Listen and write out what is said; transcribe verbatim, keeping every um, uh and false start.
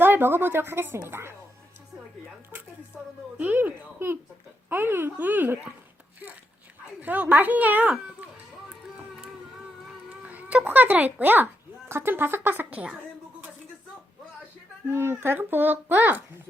이걸 먹어보도록 하겠습니다. 음, 음, 음, 음. 음, 맛있네요. 초코가 들어있고요. 겉은 바삭바삭해요. 음, 되게 부드럽고요.